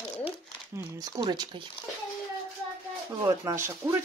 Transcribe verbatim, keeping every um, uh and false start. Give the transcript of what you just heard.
С курочкой. Вот наша курочка.